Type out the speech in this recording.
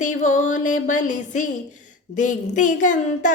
ఓలె బలిసి దిగ్దిగంత.